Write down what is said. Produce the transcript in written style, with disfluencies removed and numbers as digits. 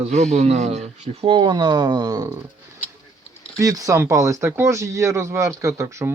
Зроблена, шліфована. Під сам палець також є розвертка, так що.